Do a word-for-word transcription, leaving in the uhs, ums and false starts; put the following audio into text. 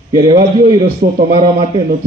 કે રેવા દ્યો, એ રસ્તો તમારા માટે નથી.